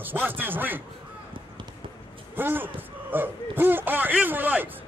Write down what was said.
Watch this, read. Who are Israelites?